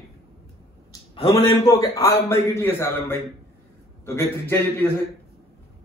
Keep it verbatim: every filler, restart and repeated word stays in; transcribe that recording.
હવે મને એમ કહો કે આ લંબાઈ કેટલી હશે? આ લંબાઈ તો કે ત્રિજ્યા જેટલી હશે.